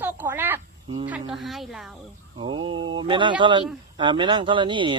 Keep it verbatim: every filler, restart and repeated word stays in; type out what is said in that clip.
ชคขอลาภ อืม ท่านก็ให้เรา โอ้แม่นางธรณีอ่าแม่นางธรณีนี่